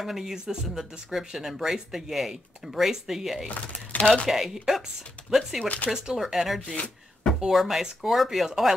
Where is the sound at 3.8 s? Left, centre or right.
Left.